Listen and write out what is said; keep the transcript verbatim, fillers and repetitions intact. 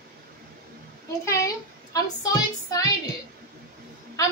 Okay? I'm so excited. I'm